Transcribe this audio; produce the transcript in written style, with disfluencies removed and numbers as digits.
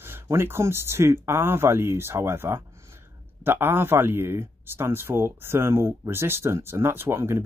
When it comes to R values, however, the R value stands for thermal resistance, and that's what I'm going to